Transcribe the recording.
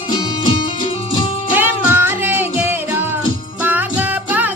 એ મારે ઘેર બાગ.